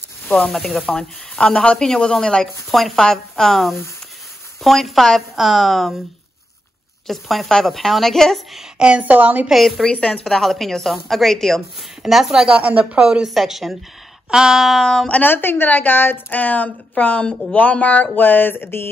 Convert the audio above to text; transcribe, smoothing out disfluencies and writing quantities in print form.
Well, my things are falling. The jalapeno was only like 0.5, just 0.5 a pound, I guess. And so I only paid 3 cents for the jalapeno. So a great deal. And that's what I got in the produce section. Another thing that I got from Walmart was the